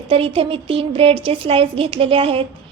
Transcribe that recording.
तर इथे मी 3 ब्रेडचे स्लाइस घेतलेले आहेत.